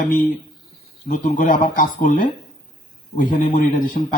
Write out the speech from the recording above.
আমি নতুন করে আবার কাজ করলে ওইখানে মনিটাইজেশন।